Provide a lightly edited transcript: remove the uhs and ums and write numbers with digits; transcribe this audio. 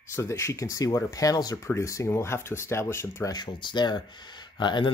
so that she can see what her panels are producing, and we'll have to establish some thresholds there. And then